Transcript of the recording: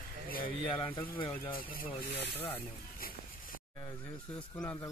ఇక ఇయ్యాలంటారు, రోజు అంటారు, రోజు అంటారు, అన్నీ ఉంటారు. చూసుకున్నంత.